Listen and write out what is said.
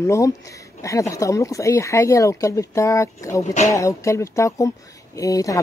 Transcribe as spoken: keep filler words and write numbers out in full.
لهم إحنا تحت امركم في اي حاجة، لو الكلب بتاعك أو بتاع أو الكلب بتاعكم إيه تعب.